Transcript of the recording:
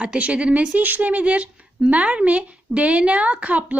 Ateş edilmesi işlemidir. Mermi DNA kaplı.